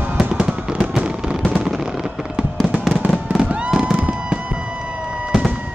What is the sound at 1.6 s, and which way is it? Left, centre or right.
Gunshot, centre.